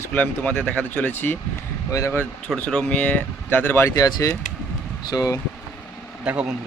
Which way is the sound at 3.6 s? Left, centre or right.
Left.